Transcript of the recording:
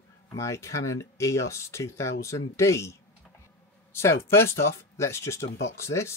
my Canon EOS 2000D. So first off, let's just unbox this.